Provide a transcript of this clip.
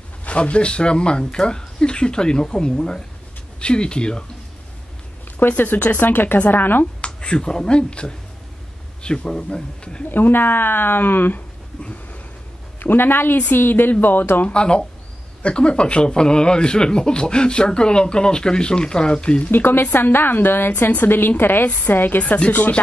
A destra e a manca, il cittadino comune si ritira. Questo è successo anche a Casarano? Sicuramente, sicuramente. Un'analisi del voto. Ah no, e come faccio a fare un'analisi del voto se ancora non conosco i risultati? Di come sta andando, nel senso dell'interesse che sta suscitando.